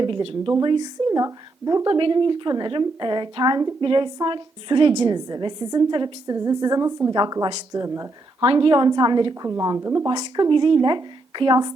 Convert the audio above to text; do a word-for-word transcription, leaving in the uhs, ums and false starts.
Dolayısıyla burada benim ilk önerim kendi bireysel sürecinizi ve sizin terapistinizin size nasıl yaklaştığını, hangi yöntemleri kullandığını başka biriyle kıyas.